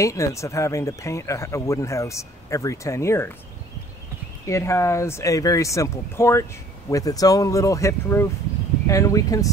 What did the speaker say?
Maintenance of having to paint a wooden house every 10 years. It has a very simple porch with its own little hipped roof, and we can